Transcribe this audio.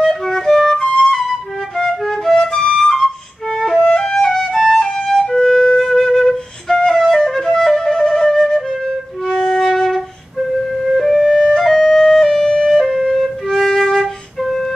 (no speech)